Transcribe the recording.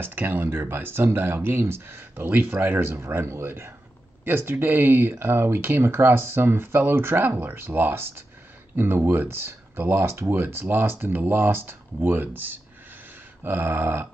Calendar by Sundial Games, the Leaf Riders of Wrenwood. Yesterday, we came across some fellow travelers lost in the woods, the lost woods, lost in the lost woods.